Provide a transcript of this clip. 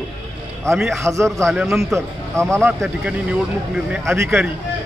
आम्ही हजर झाल्यानंतर आम्हाला त्या ठिकाणी निवडणूक निर्णय अधिकारी.